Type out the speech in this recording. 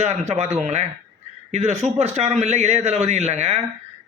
ஆரம்பிச்சா பார்த்துக்கோங்களேன். இதில் சூப்பர் ஸ்டாரும் இல்லை, இளைய தளபதியும் இல்லைங்க.